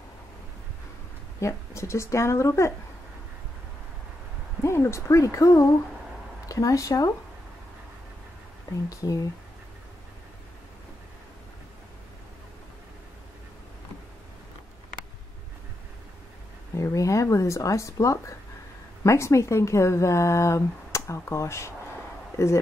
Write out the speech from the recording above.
Yep, so just down a little bit. Yeah, it looks pretty cool. Can I show? Thank you. There we have with his ice block. Makes me think of, oh gosh, is it